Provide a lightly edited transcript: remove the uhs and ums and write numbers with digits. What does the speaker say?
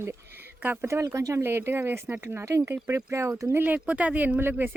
కాకపోతే వాళ్ళు కొంచెం లేట్గా వేసినట్టున్నారు, ఇంకా ఇప్పుడిప్పుడే అవుతుంది. లేకపోతే అది ఎనుములకు వేసే.